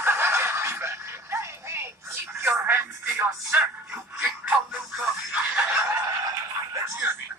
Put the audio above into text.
You can't be back here. Hey, hey, keep your hands to yourself, you big palooka. Excuse me.